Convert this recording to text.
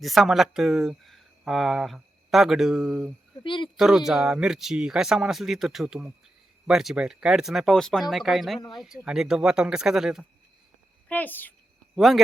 जे सामान लागतं, तागड, तरोजा, मिरची, काय सामान असेल तिथं ठेवतो. मग बाहेरची बाहेर काय अडचण नाही, पाऊस पाणी नाही, काय नाही. आणि एकदम वातावरण कसं काय झालं आता? फ्रेश. वांग्या.